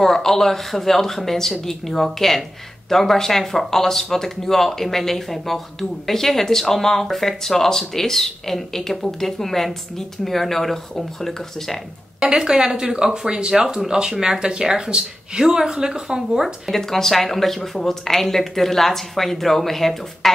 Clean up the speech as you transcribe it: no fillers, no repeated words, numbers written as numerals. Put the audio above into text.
Voor alle geweldige mensen die ik nu al ken. Dankbaar zijn voor alles wat ik nu al in mijn leven heb mogen doen. Weet je, het is allemaal perfect zoals het is. En ik heb op dit moment niet meer nodig om gelukkig te zijn. En dit kan jij natuurlijk ook voor jezelf doen als je merkt dat je ergens heel erg gelukkig van wordt. En dit kan zijn omdat je bijvoorbeeld eindelijk de relatie van je dromen hebt. Of